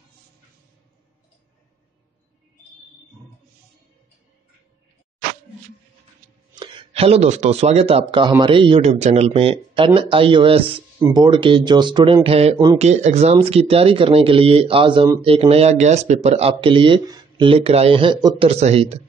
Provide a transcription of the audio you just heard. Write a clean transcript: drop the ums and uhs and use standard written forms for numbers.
Hello दोस्तों, स्वागत है आपका हमारे YouTube channel में। NIOS board के जो स्टूडेंट हैं उनके एग्ज़ाम्स की तैयारी करने के लिए आज हम एक नया गैस पेपर आपके लिए लेकर आए हैं उत्तर सहित।